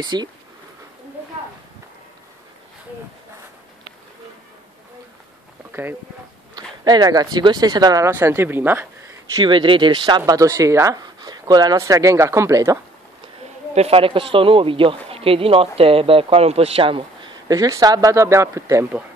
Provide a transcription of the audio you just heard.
Sì. Ok. Bene ragazzi, questa è stata la nostra anteprima. Ci vedrete il sabato sera con la nostra gang al completo per fare questo nuovo video, che di notte, beh, qua non possiamo. Invece il sabato abbiamo più tempo.